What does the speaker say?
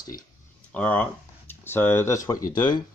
Alright, so that's what you do.